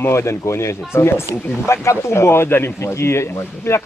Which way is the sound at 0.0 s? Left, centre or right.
Left.